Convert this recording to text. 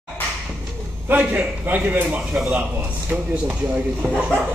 Thank you. Thank you very much, whoever that was. Don't use a jagged.